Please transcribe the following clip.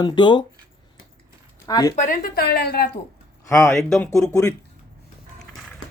तो आतपर्यंत तळलेला राहतो. हा, एकदम कुरकुरीत.